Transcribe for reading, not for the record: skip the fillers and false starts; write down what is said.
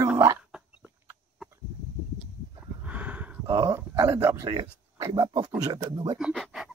O, ale dobrze jest. Chyba powtórzę ten numer.